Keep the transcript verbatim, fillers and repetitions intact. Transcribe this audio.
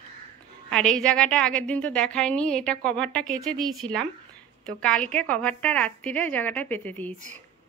আর এই জায়গাটা আগের দিন তো দেখায়নি, এটা কভারটা কেচে দিয়েছিলাম, তো কালকে কভারটা রাত্রিরে এই জায়গাটা পেতে দিয়েছি।